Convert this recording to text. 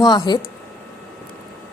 आहेत.